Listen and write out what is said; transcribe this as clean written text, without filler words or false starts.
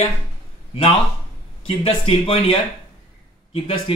Now keep the still point here. Keep the still.